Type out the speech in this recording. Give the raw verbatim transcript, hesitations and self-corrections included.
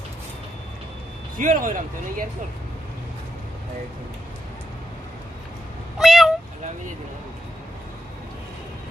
Sure কইরাম তো না ইয়ার কর। আমি।